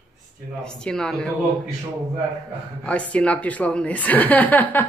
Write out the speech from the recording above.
Стіна, Стіна не потолок пішов вверх. А стіна пішла вниз.